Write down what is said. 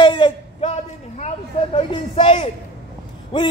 That God didn't have a son? No, he didn't say it. When